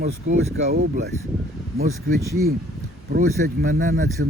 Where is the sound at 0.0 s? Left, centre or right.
Centre.